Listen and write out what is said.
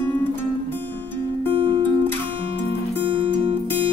(no speech)